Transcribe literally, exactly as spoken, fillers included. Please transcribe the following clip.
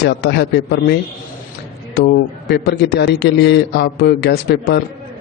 आता है पेपर में। तो पेपर की तैयारी के लिए आप गैस पेपर।